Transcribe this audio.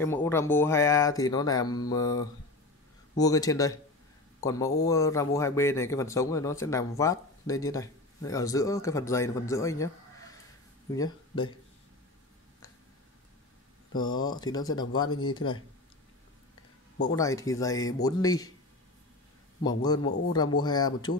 Cái mẫu Rambo 2A thì nó làm vuông ở trên đây. Còn mẫu Rambo 2B này, cái phần sống này nó sẽ làm vát lên như này. Đấy, ở giữa cái phần dày là phần giữa anh nhé. Nhé, đây. Đó thì nó sẽ làm vát lên như thế này. Mẫu này thì dày 4 ly, mỏng hơn mẫu Rambo 2A một chút.